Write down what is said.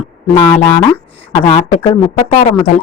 4 ആണ്. അത് ആർട്ടിക്കിൾ 36 മുതൽ.